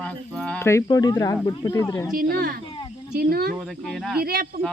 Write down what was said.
Tripod ಇದ್ರೆ ಆಗ್ಬಿಟ್ಬಿಟ್ಟಿದ್ರೆ. ಚಿನ್ನು ಚಿನ್ನು ಗಿರಿಯಪ್ಪ.